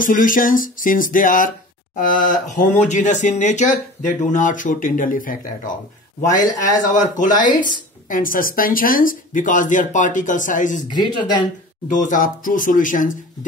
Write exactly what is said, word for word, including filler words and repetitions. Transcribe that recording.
Solutions, since they are uh, homogeneous in nature, they do not show Tyndall effect at all. While as our colloids and suspensions, because their particle size is greater than those of true solutions,